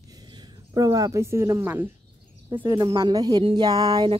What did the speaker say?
เพราะว่าไปซื้อน้ำมัน ไปซื้อน้ำมันแล้วเห็นยายนะ